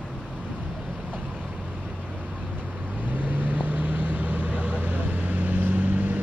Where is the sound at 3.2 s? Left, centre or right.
Right.